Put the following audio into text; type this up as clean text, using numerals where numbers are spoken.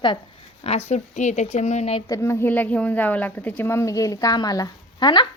आज सुट्टी आहे त्याच्यामुळे, नाही तर मग हिला घेऊन जावं लागतं. त्याची मम्मी गेली कामाला, हा ना.